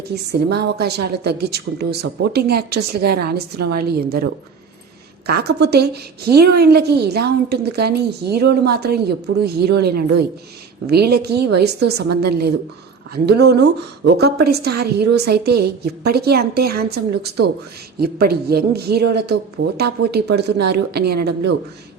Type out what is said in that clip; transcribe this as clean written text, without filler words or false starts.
Cinema అవకాశాలు తగ్గించుకుంటూ supporting యాక్ట్రెస్లుగా రాణిస్తున్న వాళ్ళు ఎందరో. కాకపోతే హీరోయిన్లకి ఇలా ఉంటుంది కానీ హీరోలు మాత్రం ఎప్పుడూ హీరోలేనండోయ్. వీళ్ళకి వయసుతో సంబంధం లేదు. అందులోనూ ఒకప్పటి స్టార్ హీరోస్ అయితే ఇప్పటికీ అంతే హ్యాండ్సమ్ లుక్స్తో ఇప్పటి యంగ్ హీరోలతో పోటాపోటీ పడుతున్నారు అని అనడంలో.